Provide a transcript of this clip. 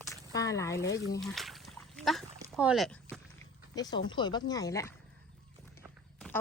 ปลาหลายเลยอยู่นี่ค่ะปะพอแหละ ได้สองถ้วยบักใหญ่แหละ